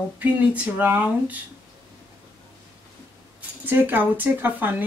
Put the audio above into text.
I'll pin it round. I will take half an